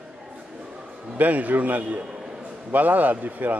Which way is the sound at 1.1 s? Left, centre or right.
Right.